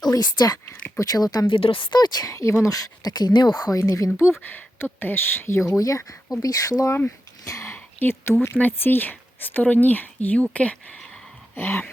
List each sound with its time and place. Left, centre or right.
0.0 s speech: left
1.5 s speech: left
2.3 s speech: left
3.7 s speech: left
4.4 s speech: left
5.6 s speech: left
7.4 s whispering: left
7.7 s a sound: left
8.5 s speech: left
11.5 s speech: left